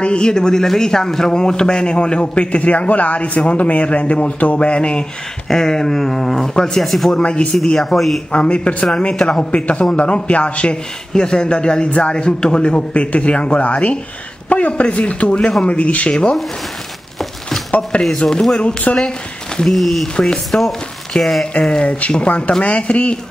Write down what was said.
Io devo dire la verità, mi trovo molto bene con le coppette triangolari, secondo me rende molto bene qualsiasi forma gli si dia. Poi a me personalmente la coppetta tonda non piace, io tendo a realizzare tutto con le coppette triangolari. Poi ho preso il tulle, come vi dicevo, ho preso due ruzzole di questo che è 50 metri.